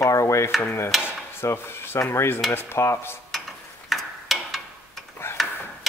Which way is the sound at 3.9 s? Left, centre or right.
Centre.